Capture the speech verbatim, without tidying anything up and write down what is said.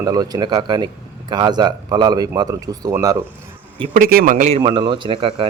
మండలం చినకాకాని కాజా పొలాల వైపు మాత్రం చూస్తూ ఉన్నారు. ఇప్పటికే మంగళగిరి మండలం చినకాకాని.